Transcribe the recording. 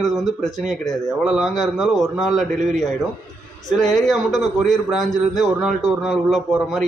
வந்து பிரச்சனையே கிடையாது. எவ்வளோ லாங்காக இருந்தாலும் ஒரு நாளில் டெலிவரி ஆகிடும். சில ஏரியா மட்டும் அந்த கொரியர் பிரான்ச்சிலேருந்தே ஒரு நாள் டு ஒரு நாள் உள்ளே போகிற மாதிரி.